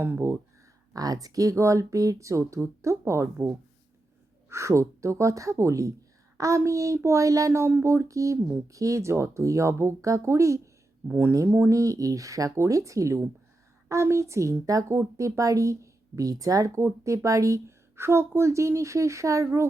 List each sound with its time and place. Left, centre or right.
0.0 s speech: right
0.9 s speech: right
11.7 s speech: right